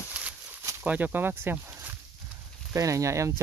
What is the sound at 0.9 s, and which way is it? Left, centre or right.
Speech, right.